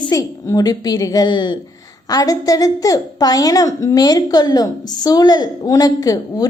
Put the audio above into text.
முடிப்பீர்கள். அடுத்தடுத்து பயணம் மேற்கொள்ளும் சூழல் உனக்கு.